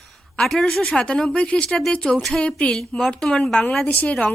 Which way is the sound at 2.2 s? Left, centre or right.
Centre.